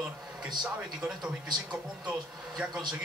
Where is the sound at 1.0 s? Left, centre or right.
Centre.